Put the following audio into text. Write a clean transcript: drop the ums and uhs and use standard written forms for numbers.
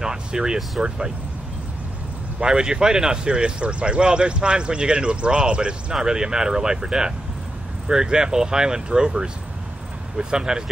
Not serious swordfight. Why would you fight a not serious swordfight? Well, there's times when you get into a brawl, but it's not really a matter of life or death. For example, Highland drovers would sometimes